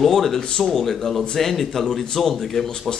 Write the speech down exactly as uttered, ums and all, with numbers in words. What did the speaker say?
Del sole dallo zenit all'orizzonte, che è uno spostamento.